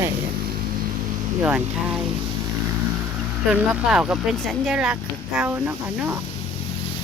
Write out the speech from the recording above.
ย้อนไทย ต้นมะพร้าวก็เป็นสัญลักษณ์คือเก่าเนาะค่ะเนาะ